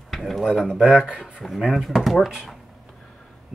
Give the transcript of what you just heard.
We have a light on the back for the management port.